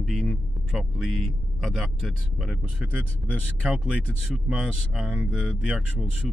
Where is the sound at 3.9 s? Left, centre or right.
Centre.